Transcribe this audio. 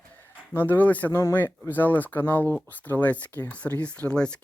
Надивилися, ну ми взяли з каналу Стрелецький, Сергій Стрелецький.